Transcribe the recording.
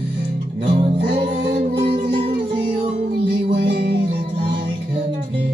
Know that I'm with you the only way that I can be.